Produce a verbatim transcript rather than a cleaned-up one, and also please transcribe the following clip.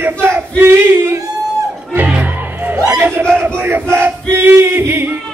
Your flat feet. I guess you better put your flat feet.